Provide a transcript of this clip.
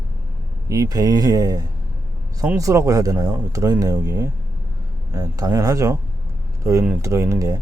이 베이의 성수라고 해야 되나요? 들어있네요, 여기. 예, 당연하죠. 들어있는 게.